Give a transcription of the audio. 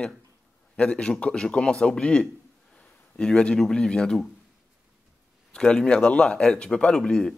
Je commence à oublier. Il lui a dit, l'oubli vient d'où? Parce que la lumière d'Allah, tu ne peux pas l'oublier.